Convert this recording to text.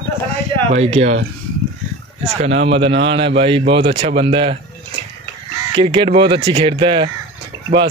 भाई क्या, इसका नाम अदनान है भाई, बहुत अच्छा बंदा है, क्रिकेट बहुत अच्छी खेलता है। बस।